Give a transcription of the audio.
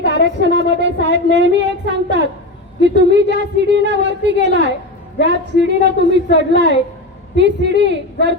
आरक्षणामध्ये साहेब नेहमी एक सांगतात की तुम्ही ज्या शिडीनं वरती गेलाय, ज्या शिडीनं तुम्ही चढलाय, ती शिडी जर